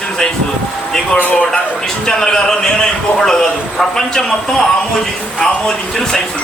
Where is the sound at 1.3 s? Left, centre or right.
Left.